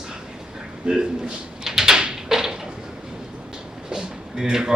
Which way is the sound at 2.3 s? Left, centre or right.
Centre.